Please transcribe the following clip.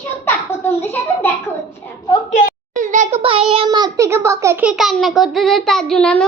তারপর তোমাদের সাথে দেখা হচ্ছে। ওকে, দেখো ভাইয়া মার থেকে বকা খেয়ে কান্না করতেছে, তার জন্য আমি।